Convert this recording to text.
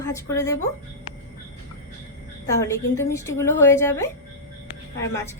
ভাঁজ করে দেব, তাহলে কিন্তু মিষ্টিগুলো হয়ে যাবে। আর মাঝখানে।